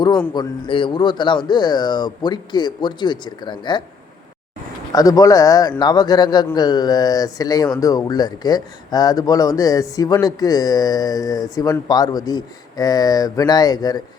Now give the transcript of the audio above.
உருவத்தெல்லாம் வந்து பொறிச்சு வச்சுருக்கிறாங்க. அதுபோல் நவகிரகங்கள் சிலையும் வந்து உள்ளே இருக்குது. அதுபோல் வந்து சிவனுக்கு சிவன், பார்வதி, விநாயகர்.